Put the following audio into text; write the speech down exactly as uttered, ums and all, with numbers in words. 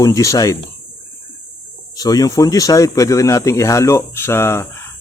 Fungicide. So yung fungicide, pwede rin nating ihalo sa